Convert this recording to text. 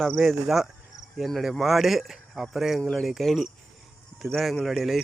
எல்லாமே இதுதான் என்னுடைய மாடு, அப்புறம் எங்களுடைய கைனி. இதுதான் எங்களுடைய லைஃப்.